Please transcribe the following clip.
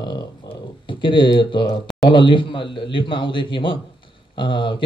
के अरे तल लिफ्टमा आउँदै थिएँ म। के।